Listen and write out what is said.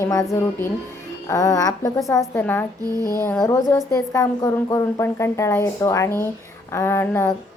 माझं रुटीन. आपलं कसं असतं ना की रोज रोज तेच काम करून करून पण कंटाळा येतो आणि.